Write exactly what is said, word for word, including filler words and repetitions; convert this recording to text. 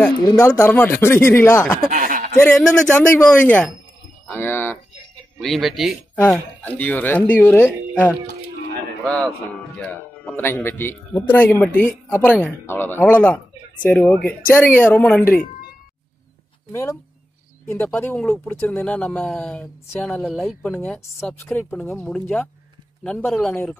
இருந்தாலும் தரமாட்டேன் அப்படிங்கிறீங்களா? சரி, எந்தெந்த சந்தைக்கு போவீங்க? நாங்கள் புளியம்பட்டி, ஆ, அந்தியூர், அந்தியூர், ஆ, அப்புறம் முத்துநாயக்கன்பட்டி, முத்துநாயக்கன்பட்டி, அப்புறங்க அவ்வளோதான். அவ்வளோதான். சரி, ஓகே. சரிங்க, ரொம்ப நன்றி. மேலும் இந்த பதிவு உங்களுக்கு பிடிச்சிருந்ததுன்னா நம்ம சேனலை லைக் பண்ணுங்கள், சப்ஸ்கிரைப் பண்ணுங்கள், முடிஞ்சால் நண்பர்கள் அனைவருக்கும்.